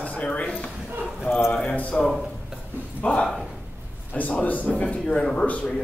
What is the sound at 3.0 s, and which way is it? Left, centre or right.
Speech, centre.